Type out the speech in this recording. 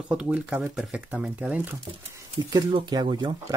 Hot Wheel cabe perfectamente adentro. ¿Y qué es lo que hago yo?